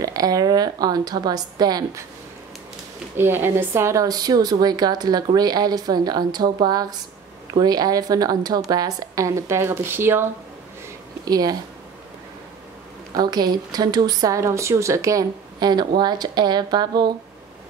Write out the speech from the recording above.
Air on top of stamp. Yeah, and the side of shoes we got the gray elephant on toe box, gray elephant on toe box, and the back of heel. Yeah. Okay, turn to side of shoes again, and white air bubble.